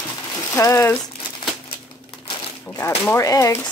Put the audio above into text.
Because I got more eggs.